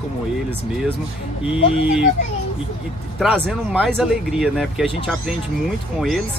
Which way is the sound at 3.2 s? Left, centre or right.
Centre.